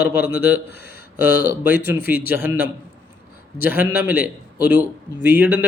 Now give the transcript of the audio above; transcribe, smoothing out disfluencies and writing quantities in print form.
പറഞ്ഞത് ബൈത്തുൻ ഫി ജഹന്നം, ജഹന്നമിലെ ഒരു വീടിന്റെ.